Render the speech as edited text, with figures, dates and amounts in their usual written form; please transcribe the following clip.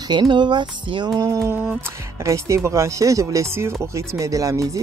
Rénovation. Restez branchés, je vous laisse suivre au rythme de la musique.